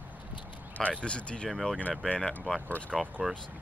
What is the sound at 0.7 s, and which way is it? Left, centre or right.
Speech, left.